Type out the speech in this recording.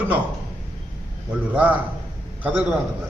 వాళ్ళు రా కదలరా అంటున్నారు.